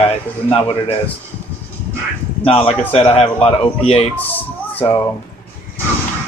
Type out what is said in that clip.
Guys, this is not what it is. Now, like I said, I have a lot of OP8s, so.